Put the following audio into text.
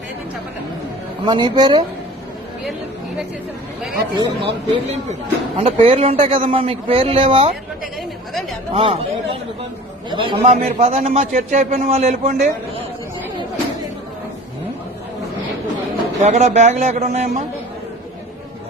అమ్మా, నీ పేరు? అంటే పేర్లు ఉంటాయి కదమ్మా, మీకు పేర్లు లేవా? అమ్మా, మీరు పదండి అమ్మా, చర్చ అయిపోయిన వాళ్ళు వెళ్ళిపోండి. ఎక్కడ బ్యాగులు ఎక్కడ ఉన్నాయమ్మా?